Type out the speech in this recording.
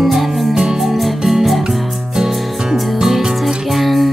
Never, never, never, never do it again.